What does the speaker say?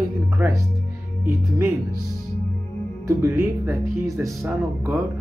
Faith in Christ, it means to believe that He is the Son of God.